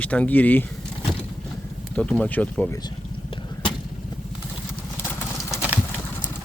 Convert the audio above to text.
Tangiri, to tu macie odpowiedź.